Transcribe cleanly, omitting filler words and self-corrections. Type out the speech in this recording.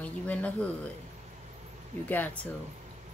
When you in the hood, you got to.